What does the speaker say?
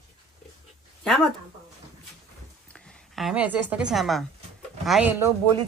हामीहरू चाहिँ यस्तो के छ्यामा हाई हेलो बोली।